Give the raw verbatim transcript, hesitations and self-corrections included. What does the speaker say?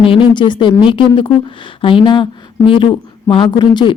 నేనేం చేస్తే మీకెందుకు? అయినా మీరు మా గురించి.